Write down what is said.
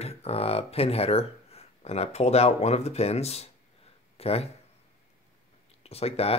pin header, and I pulled out one of the pins, okay, just like that.